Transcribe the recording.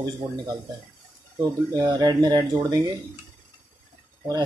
24 volt निकालता है। तो रेड में रेड जोड़ देंगे और।